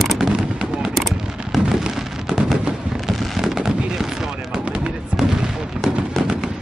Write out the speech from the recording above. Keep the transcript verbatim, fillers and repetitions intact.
Fuochi però. In direzione, ma in direzione dei fuochi.